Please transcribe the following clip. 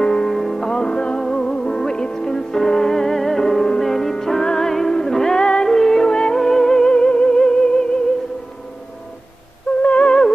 Although it's been said many times, many ways. Merry